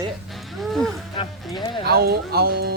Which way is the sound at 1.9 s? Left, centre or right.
Right.